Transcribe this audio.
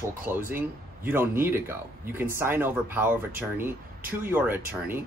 Closing, you don't need to go. You can sign over power of attorney to your attorney.